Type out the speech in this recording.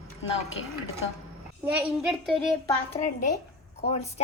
എന്നാ ഓക്കെ, എടുത്തോ. ഞാൻ എന്റെ അടുത്തൊരു പാത്രമുണ്ട്, കോൺ.